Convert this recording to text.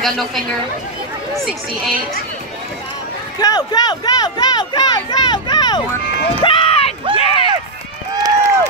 Gundelfinger, 68. Go, go, go, go, go, go, go! Run! Yes!